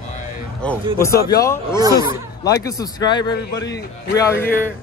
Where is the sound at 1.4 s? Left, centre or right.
Centre.